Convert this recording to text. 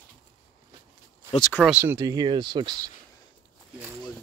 Let's cross into here. This looks... Yeah, there was.